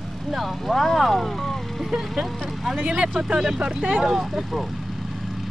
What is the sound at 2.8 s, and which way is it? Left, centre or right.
Speech, right.